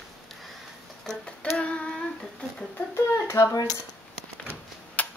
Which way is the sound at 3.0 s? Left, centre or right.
Left.